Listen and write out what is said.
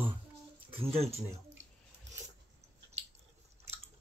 굉장히 진해요.